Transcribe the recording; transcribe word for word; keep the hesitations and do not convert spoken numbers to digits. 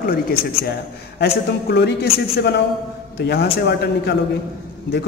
Chloric acid से आया। ऐसे तुम क्लोरिक एसिड से बनाओ तो यहाँ से वाटर निकालोगे, देखो।